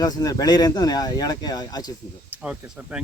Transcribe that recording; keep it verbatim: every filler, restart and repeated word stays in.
ಬೆಳೀರಿ ಅಂತ ನಾನು ಹೇಳಕ್ಕೆ ಆಶಿಸ್ತೀನಿ sir. Okay sir, thank.